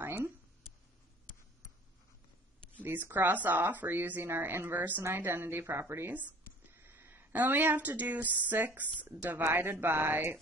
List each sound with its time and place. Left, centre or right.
2.8 s speech: right